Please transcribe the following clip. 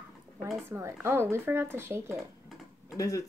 Why I smell it? Oh, we forgot to shake it. Is it